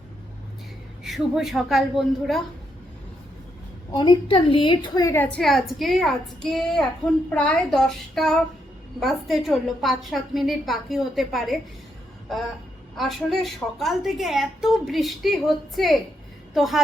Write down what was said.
শুভ সকাল বন্ধুরা। অনেকটা লেট হয়ে গেছে আজকে। আজকে এখন প্রায় 10টা বাজতে চললো, 5-7 মিনিট বাকি হতে পারে। আসলে সকাল থেকে এত বৃষ্টি হচ্ছে, তো।